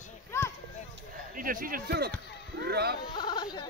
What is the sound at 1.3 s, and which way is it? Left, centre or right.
Speech, right.